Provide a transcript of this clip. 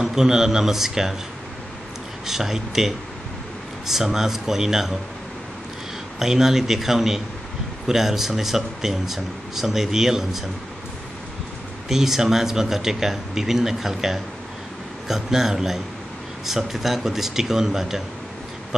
सम्पूर्णलाई नमस्कार। साहित्य समाजको ऐना हो। ऐनाले देखाउने कुराहरू सधैँ सत्य हुन्छन्, सधैँ रियल हुन्छन्। त्यही समाजमा घटेका विभिन्न खालका घटनाहरूलाई सत्यताको दृष्टिकोणबाट।